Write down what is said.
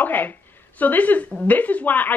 Okay, so this is why I